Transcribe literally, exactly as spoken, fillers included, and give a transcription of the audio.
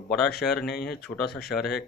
बड़ा शहर नहीं है, छोटा सा शहर है।